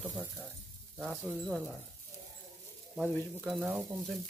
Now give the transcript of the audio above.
Pra carne. Tá? Aço dos dois lados. Mais um vídeo pro canal, como sempre.